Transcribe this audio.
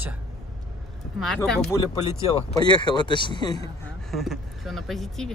Марта. Всё, бабуля полетела, поехала точнее. Ага. Что, на позитиве?